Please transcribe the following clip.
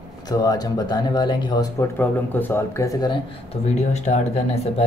तो आज हम बताने वाले हैं कि हॉटस्पॉट प्रॉब्लम को सॉल्व कैसे करें। तो वीडियो स्टार्ट करने से पहले।